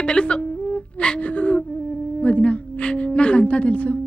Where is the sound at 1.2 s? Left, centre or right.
Left.